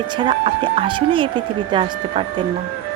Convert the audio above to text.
ছাড়া আপনি আসলে এই পৃথিবীতে আসতে পারতেন না।